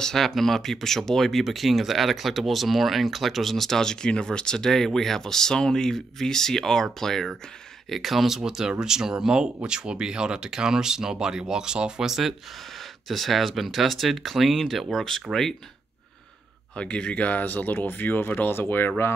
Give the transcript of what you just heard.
What's happening, my people? It's your boy Biba King of the Attic Collectibles and More and Collectors Nostalgic Universe. Today we have a Sony VCR player. It comes with the original remote, which will be held at the counter so nobody walks off with it. This has been tested, cleaned, it works great. I'll give you guys a little view of it all the way around.